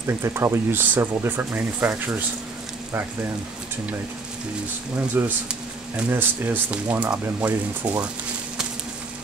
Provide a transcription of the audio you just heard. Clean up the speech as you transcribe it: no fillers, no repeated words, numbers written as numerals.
I think they probably used several different manufacturers back then to make these lenses. And this is the one I've been waiting for.